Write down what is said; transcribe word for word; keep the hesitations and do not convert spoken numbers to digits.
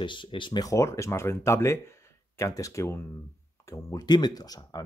Es, es mejor, es más rentable que antes que un, que un multímetro, o sea,